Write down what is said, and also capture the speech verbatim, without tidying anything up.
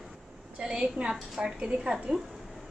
चले एक मैं आपको काट के दिखाती हूँ।